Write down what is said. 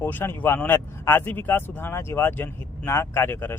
પોષણ, યુવાનોને આજીવિકા સુધારણા જેવા જનહિતના કાર્ય કરે.